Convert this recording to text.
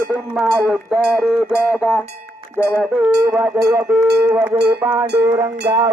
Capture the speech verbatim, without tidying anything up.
तुम्हा उद्धारे जगा. जय देव जय देव जय पांडुरंगा.